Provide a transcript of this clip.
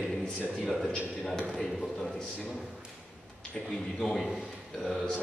L'iniziativa del centenario è importantissima e quindi noi